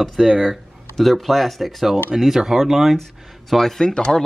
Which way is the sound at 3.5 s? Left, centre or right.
Centre.